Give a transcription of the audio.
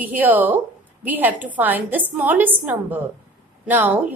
Here we have to find the smallest number. Now